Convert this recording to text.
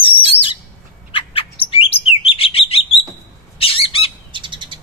(no speech)